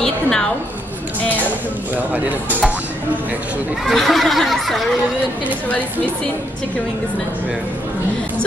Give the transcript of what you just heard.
Eat now and Well, I didn't finish, actually. I'm sorry, you didn't finish. What is missing? Chicken wings, né? Yeah. So.